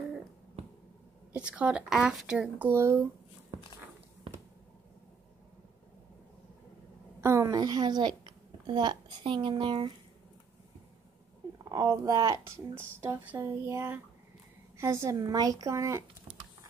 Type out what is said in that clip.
It's called Afterglow. It has like that thing in there, all that and stuff. So yeah, has a mic on it.